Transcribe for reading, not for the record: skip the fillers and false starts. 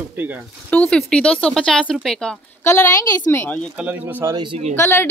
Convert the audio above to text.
250 का है। 250, 250 रुपए का। कलर आएंगे इसमें? हाँ, ये कलर इसमें सारे इसी के। कलर।